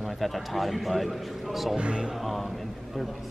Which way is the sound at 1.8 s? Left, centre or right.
Right.